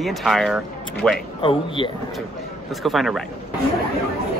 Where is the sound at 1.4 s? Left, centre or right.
Centre.